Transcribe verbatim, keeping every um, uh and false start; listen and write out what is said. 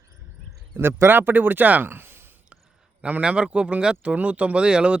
இந்த ப்ராப்பர்ட்டி பிடிச்சா நம்ம நம்பருக்கு கூப்பிடுங்க. தொண்ணூற்றொம்பது எழுபத்தி.